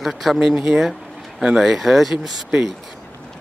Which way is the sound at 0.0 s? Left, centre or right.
Centre.